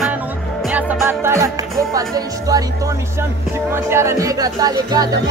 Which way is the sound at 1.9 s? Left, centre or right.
Centre.